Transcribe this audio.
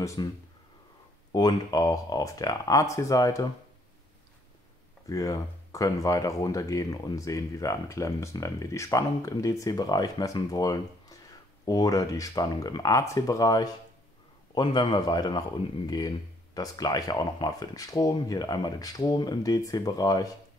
Müssen und auch auf der AC-Seite. Wir können weiter runtergehen und sehen, wie wir anklemmen müssen, wenn wir die Spannung im DC-Bereich messen wollen oder die Spannung im AC-Bereich. Und wenn wir weiter nach unten gehen, das gleiche auch nochmal für den Strom. Hier einmal den Strom im DC-Bereich.